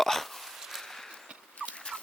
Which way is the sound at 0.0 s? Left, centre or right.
Centre.